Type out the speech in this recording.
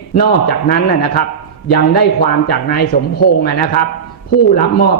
นอกจากนั้นนะครับ ยังได้ความจากนายสมพงษ์นะครับ ผู้รับมอบ